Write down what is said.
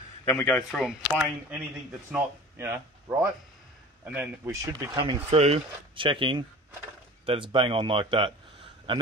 Then we go through and plane anything that's not, you know, right. And then we should be coming through, checking that it's bang on like that. And